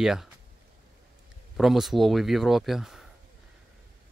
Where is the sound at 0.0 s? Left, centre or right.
Centre.